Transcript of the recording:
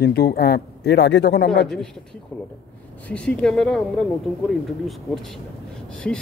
কিন্তু এর আগে যখন আমরা জিনিসটা ঠিক হলো না। সিসি ক্যামেরা আমরা নতুন করে ইন্ট্রোডিউস করছি না। সিসি।